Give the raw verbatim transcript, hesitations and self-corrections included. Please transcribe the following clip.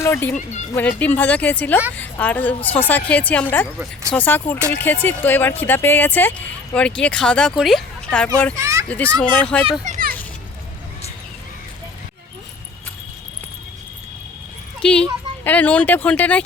ডিম মানে ডিম ভাজা খেয়েছিল, আর শশা খেয়েছি আমরা, শশা কুলটুল খেয়েছি। তো এবার খিদা পেয়ে গেছে, এবার গিয়ে খাওয়া দাওয়া করি, তারপর যদি সময় হয় তো। কি একটা ননটে ফোনটে না।